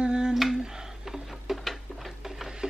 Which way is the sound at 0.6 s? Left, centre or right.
Centre.